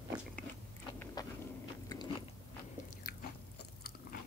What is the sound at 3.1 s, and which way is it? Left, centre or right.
Biting, left.